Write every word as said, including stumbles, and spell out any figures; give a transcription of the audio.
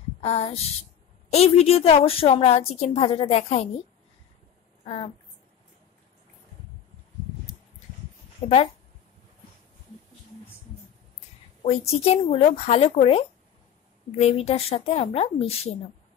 এই ভিডিওতে অবশ্য আমরা চিকেন ভাজাটা দেখাইনি। এবার ওই চিকেনগুলো ভালো করে গ্রেভিটার সাথে আমরা মিশিয়ে নেব।